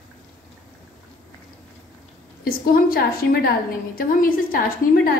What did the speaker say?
इसको हम चाशनी में डाल देंगे। जब हम इसे चाशनी में डालेंगे।